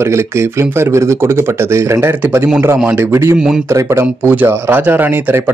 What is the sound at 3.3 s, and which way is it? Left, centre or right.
Speech, centre.